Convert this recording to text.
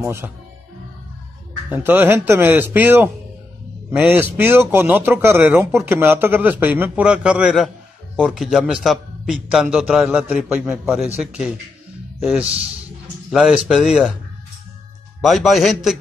Hermosa. Entonces, gente, me despido. Me despido con otro carrerón porque me va a tocar despedirme pura carrera, porque ya me está pitando otra vez la tripa y me parece que es la despedida. Bye, bye, gente.